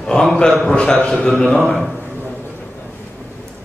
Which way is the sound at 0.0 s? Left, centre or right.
Centre.